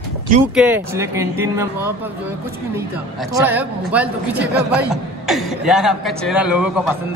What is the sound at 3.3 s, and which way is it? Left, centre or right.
Speech, centre.